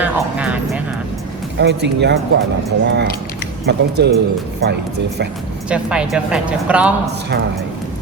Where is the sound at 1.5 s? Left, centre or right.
Right.